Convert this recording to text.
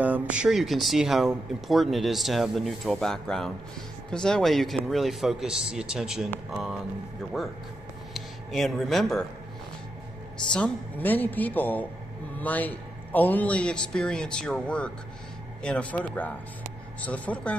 I'm sure you can see how important it is to have the neutral background, because that way you can really focus the attention on your work. And remember, many people might only experience your work in a photograph. So the photograph